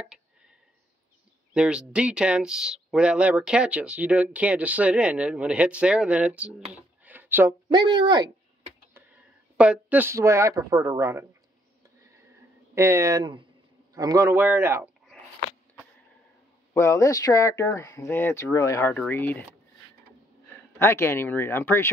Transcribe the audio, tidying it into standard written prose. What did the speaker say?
There's detents where that lever catches. You can't just sit in. When it hits there, then it's... So maybe they're right. But this is the way I prefer to run it. And I'm going to wear it out. Well, this tractor, it's really hard to read. I can't even read it. I'm pretty sure.